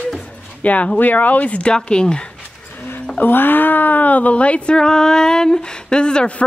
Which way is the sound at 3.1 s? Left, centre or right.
Left.